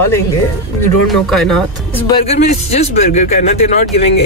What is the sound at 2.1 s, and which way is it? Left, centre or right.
Speech, centre.